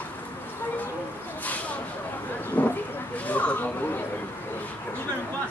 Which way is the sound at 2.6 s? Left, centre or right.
Centre.